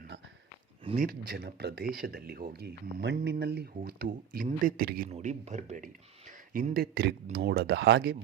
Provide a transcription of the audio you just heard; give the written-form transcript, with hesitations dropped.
ನಿರ್ಜನ ಪ್ರದೇಶದಲ್ಲಿ ಹೋಗಿ ಮಣ್ಣಿನಲ್ಲಿ ಹೂತು ಹಿಂದೆ ತಿರುಗಿ ನೋಡಿ ಬರಬೇಡಿ. ಹಿಂದೆ ತಿರುಗಿ ನೋಡದ ಹಾಗೆ.